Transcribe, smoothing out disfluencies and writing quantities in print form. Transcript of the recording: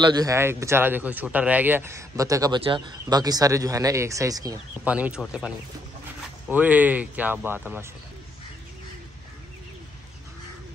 जो है एक बेचारा देखो छोटा रह गया बत्तख का बच्चा, बाकी सारे जो है ना एक साइज़ की हैं। पानी में छोड़ते पानी में। ओए क्या बात है माशाअल्लाह।